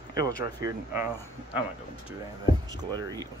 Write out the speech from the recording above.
I will try feeding. I'm not going to do anything. Just go let her eat.